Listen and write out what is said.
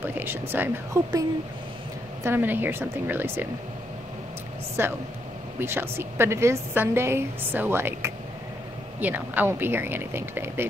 Application. So I'm hoping that I'm gonna hear something really soon. So we shall see. But it is Sunday, so like, you know, I won't be hearing anything today. They